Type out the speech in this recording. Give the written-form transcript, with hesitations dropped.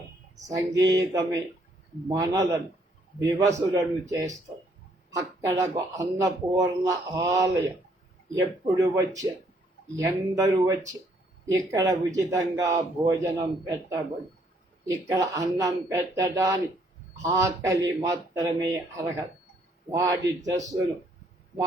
సంగీతమే మనలను వివసులను చేస్తుంది. అక్కడకు అన్నపూర్ణ ఆలయం ఎప్పుడు వచ్చి ఎందరు వచ్చి ఇక్కడ ఉచితంగా భోజనం పెట్టబడు. ఇక్కడ అన్నం పెట్టడానికి ఆకలి మాత్రమే అర్హత. వాడి డ్రెస్సును.